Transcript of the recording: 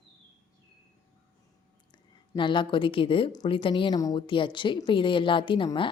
நல்லா கொதிக்குது. புளி தண்ணியை நம்ம ஊற்றியாச்சு. இப்போ இதை எல்லாத்தையும் நம்ம